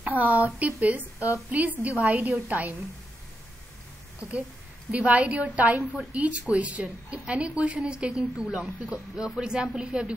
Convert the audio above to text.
tip is please divide your time. Okay, divide your time for each question. If any question is taking too long, because for example, if you have